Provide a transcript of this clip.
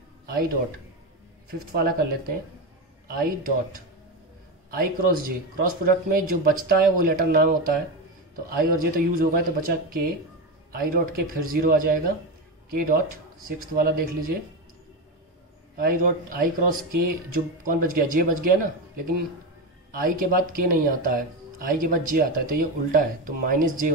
I dot, fifth वाला कर लेते हैं, I dot I cross J, cross product में जो बचता है वो लेटर नाम होता है, तो आई और जे तो यूज़ होगा तो बचा के, I dot के फिर 0 आ जाएगा, के डॉट सिक्स्थ वाला देख लीजिए, I dot I cross के जो कौन बच गया, जे बच गया ना, लेकिन आई के बाद के नहीं आता है, आई के बाद जे आता है, तो ये उल्टा है, तो माइनस जे।